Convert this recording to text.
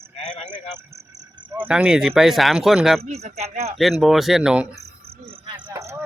ทางนี้สิไปสามคนครับ มีสแกนแล้ว เล่นโบเซียนหนง มีพลาดแล้ว